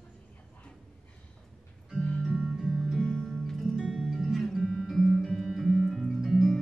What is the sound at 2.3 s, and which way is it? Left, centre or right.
Music, centre.